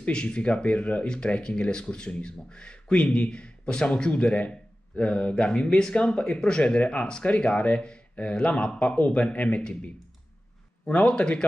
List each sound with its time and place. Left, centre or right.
0.1 s speech: centre
10.9 s speech: left